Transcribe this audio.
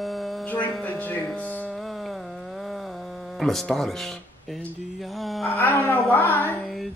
Drink the juice. I'm astonished. I don't know why.